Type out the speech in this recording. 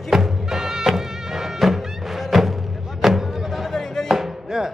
Ne?